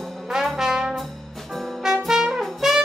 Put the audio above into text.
(no speech)